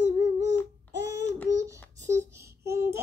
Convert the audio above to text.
B, A, B, C, and